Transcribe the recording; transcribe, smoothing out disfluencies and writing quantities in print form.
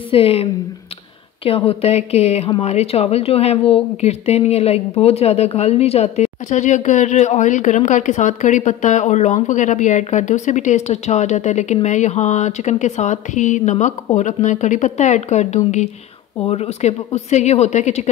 इससे क्या होता है कि हमारे चावल जो हैं वो गिरते नहीं है, लाइक बहुत ज़्यादा गल नहीं जाते। अच्छा जी, अगर ऑयल गर्म करके साथ कड़ी पत्ता और लौंग वगैरह भी ऐड कर दे उससे भी टेस्ट अच्छा आ जाता है, लेकिन मैं यहाँ चिकन के साथ ही नमक और अपना कड़ी पत्ता ऐड कर दूँगी और उससे ये होता है कि चिकन।